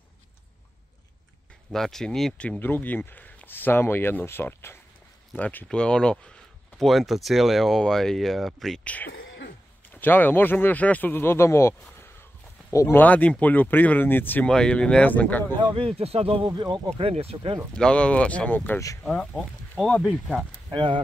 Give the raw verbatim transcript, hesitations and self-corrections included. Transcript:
Znači, ničim drugim, samo jednom sortom. Znači, to je ono poenta cele ovaj priče. Ćale, jel možemo još nešto da dodamo o mladim poljoprivrednicima ili ne znam kako? Evo vidite sad ovu, okreni, jesi okrenuo? Da, da, da, samo kaži. A, o, ova biljka, e,